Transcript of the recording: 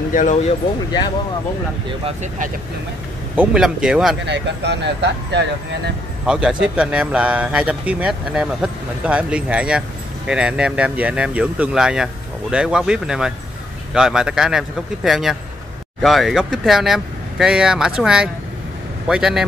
Zalo vô 4 giá 45 triệu bao ship 200 km. 45 triệu hả anh? Cái này con này tết chơi được nha anh em. Hỗ trợ ship cho anh em là 200 km, anh em là thích mình có thể liên hệ nha. Cây này anh em đem về anh em dưỡng tương lai nha. Bộ đế quá VIP anh em ơi. Rồi mời tất cả anh em sang góc tiếp theo nha. Rồi góc tiếp theo anh em, cây mã số 2. Quay cho anh em.